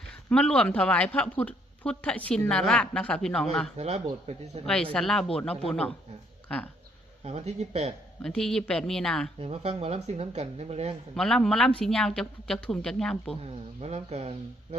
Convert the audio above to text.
มาร่วมถวายพระพุทธชินราชนะคะ พี่น้องเนาะ ศาลาโบสถ์ปฏิสถาน ไว้ศาลาโบสถ์เนาะปู่เนาะ ค่ะ วันที่ 28 วันที่ 28 มีนา มาฟังหมอลำซิ่งน้ำกันในมื้อแลง หมอลำสียาวจักทุ่มจักยามปู่ หมอลำกันแล้